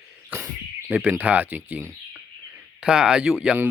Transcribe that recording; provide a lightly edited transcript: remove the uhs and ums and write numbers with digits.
ไม่เป็นท่าจริงๆ ถ้าอายุยัง